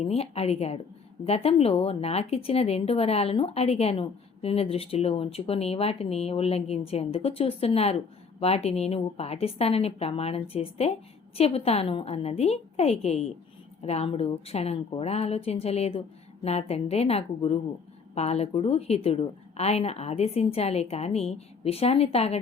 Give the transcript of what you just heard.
అడిగాడు. గతంలో నాకిచ్చిన రెండు వరాలను అడిగాను. నిన్ను దృష్టిలో ఉంచుకొని వాటిని ఉల్లంఘించేందుకు చూస్తున్నారు. వాటిని నువ్వు పాటిస్తానని ప్రమాణం చేస్తే చెబుతాను అన్నది కైకేయి. రాముడు క్షణం కూడా ఆలోచించలేదు. నా తండ్రే నాకు గురువు, పాలకుడు, హితుడు. ఆయన ఆదేశించాలే కానీ విషాన్ని తాగడం.